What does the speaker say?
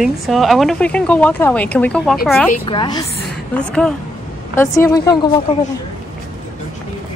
Think so. I wonder if we can go walk that way. Can we go walk around? It's fake grass. Let's go. Let's see if we can go walk over there.